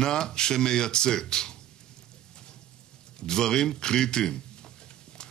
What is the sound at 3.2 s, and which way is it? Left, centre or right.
Speech, left.